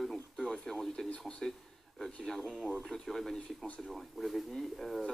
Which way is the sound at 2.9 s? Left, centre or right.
Centre.